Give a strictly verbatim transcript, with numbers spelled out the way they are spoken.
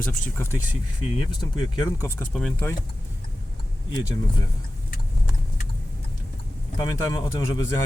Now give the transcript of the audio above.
Przeciwka w tej chwili nie występuje. Kierunkowskaz pamiętaj. I jedziemy w lewo. Pamiętajmy o tym, żeby zjechać.